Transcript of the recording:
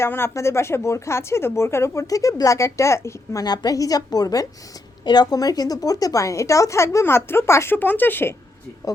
যেমন আপনাদের বাসায় বোরখা আছে, তো বোরখার উপর থেকে ব্ল্যাক একটা মানে আপনার হিজাব পরবেন, এরকমের কিন্তু পরতে পারেন। এটাও থাকবে মাত্র 550-এ।